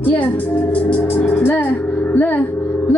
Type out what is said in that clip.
Yeah. Look, look.